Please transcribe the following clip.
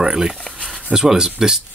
Correctly, as well as this.